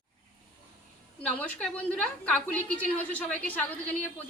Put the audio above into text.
নমস্কার বন্ধুরা, কাকুলি কিচেন হাউসে সবাইকে স্বাগত জানিয়ে।